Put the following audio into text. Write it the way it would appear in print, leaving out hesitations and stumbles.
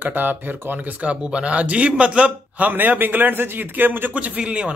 कटा, फिर कौन किसका अब्बू बना, अजीब। मतलब हमने अब इंग्लैंड से जीत के मुझे कुछ फील नहीं होना।